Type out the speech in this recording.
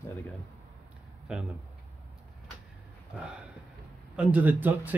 There they go. Found them. Under the ducting.